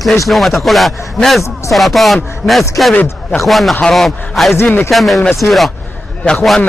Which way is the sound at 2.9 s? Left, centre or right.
Left.